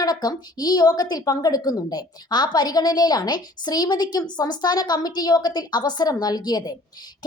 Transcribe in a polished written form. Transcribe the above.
അടക്കം ഈ യോഗത്തിൽ പങ്കെടുക്കുന്നുണ്ട്. ആ പരിഗണനയിലാണ് ശ്രീമതിക്കും സംസ്ഥാന കമ്മിറ്റി യോഗത്തിൽ അവസരം നൽകിയത്.